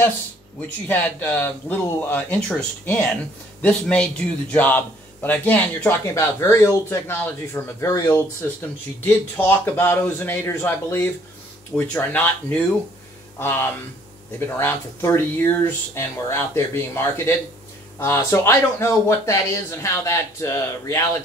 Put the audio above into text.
Which she had little interest in. This may do the job. But again, you're talking about very old technology from a very old system. She did talk about ozonators, I believe, which are not new. They've been around for 30 years and were out there being marketed. So I don't know what that is and how that reality.